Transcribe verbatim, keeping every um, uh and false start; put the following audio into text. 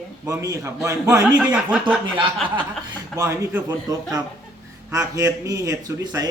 บ่มีครับบ่ให้บ่ให้มีก็อย่างฝนตกนี่ล่ะ บ่ให้มีคือฝนตกครับ หากเหตุมีเหตุสุดวิสัย